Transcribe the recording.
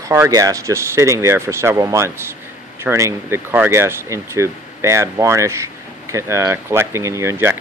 Car gas just sitting there for several months, turning the car gas into bad varnish, collecting in your injector.